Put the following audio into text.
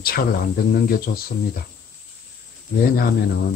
차를 안 덮는 게 좋습니다. 왜냐하면은